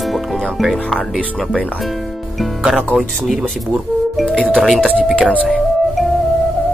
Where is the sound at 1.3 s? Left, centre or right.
Centre.